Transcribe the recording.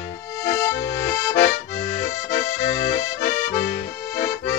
(no speech)